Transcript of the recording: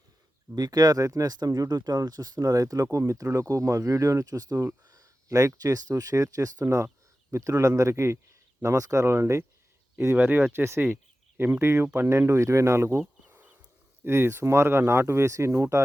BKR రైతు నేస్తం YouTube channel చూస్తున్న రైతులకు, మిత్రులకు, మా వీడియోను చూస్తూ లైక్ చేస్తూ షేర్ చేస్తున్న మిత్రులందరికీ నమస్కారాలండి. ఇది వరి వచ్చేసి MTU 1224. ఇది సుమారుగా నాటు వేసి నూట